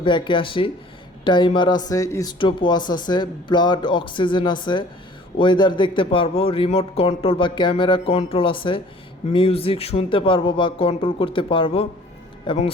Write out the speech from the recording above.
ব্যাকে আসি, টাইমার আছে, স্টপ ওয়াচ আছে, ব্লাড অক্সিজেন আছে, ওয়েদার দেখতে পারবো, রিমোট কন্ট্রোল বা ক্যামেরা কন্ট্রোল আছে, মিউজিক শুনতে পারবো বা কন্ট্রোল করতে পারবো এবং।